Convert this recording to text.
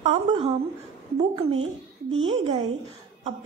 अब हम बुक में दिए गए।